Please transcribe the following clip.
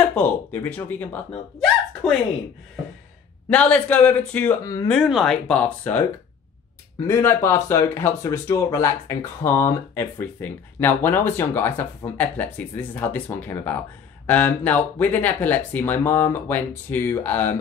Beautiful. The original vegan bath milk. Yes, queen. Now let's go over to Moonlight Bath Soak. Moonlight Bath Soak helps to restore, relax, and calm everything. Now, when I was younger, I suffered from epilepsy, so this is how this one came about. Now, with an epilepsy, my mom went to